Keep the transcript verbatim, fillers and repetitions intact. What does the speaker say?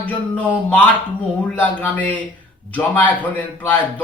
জন্য মাঠ মহুল্লা গ্রামে জমায়েত হলেন প্রায়।